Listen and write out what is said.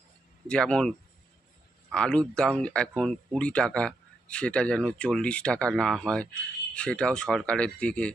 যেমন আলুর দাম এখন 20 টাকা, সেটা যেন 40 টাকা না হয়, সেটাও সরকারের দিকে।